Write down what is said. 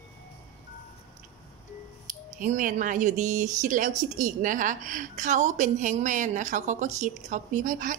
Hanged Man มาอยู่ดีคิดแล้วคิดอีกนะคะ เขาเป็น Hanged Man นะคะเขาก็คิดเขามีไพ่พระ